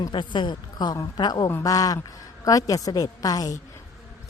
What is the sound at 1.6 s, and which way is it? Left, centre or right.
A woman's voice, left.